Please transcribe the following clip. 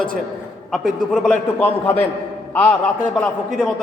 বলেছে আপনি দুপুরবেলা একটু কম খাবেন আর রাতের বেলা ফকিরের মতো।